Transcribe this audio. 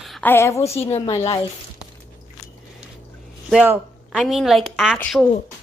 I ever seen in my life. Well, I mean like actual.